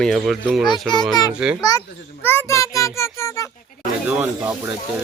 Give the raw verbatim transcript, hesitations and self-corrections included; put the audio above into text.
અહીંયા પર ડુંગરો ચડવાનો છે. બાકી જોવો ને તો આપણે અત્યારે.